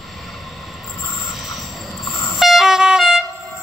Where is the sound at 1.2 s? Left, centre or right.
Centre.